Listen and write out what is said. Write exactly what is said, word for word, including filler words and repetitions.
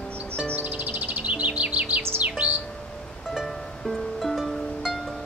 (no speech)